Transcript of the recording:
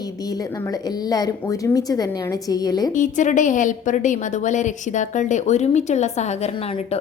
രീതിയിൽ നമ്മൾ എല്ലാവരും ഒരുമിച്ച് തന്നെയാണ് ചെയ്യൽ. ടീച്ചറുടെയും ഹെൽപ്പറുടെയും അതുപോലെ രക്ഷിതാക്കളുടെ ഒരുമിച്ചുള്ള സഹകരണമാണ് കേട്ടോ.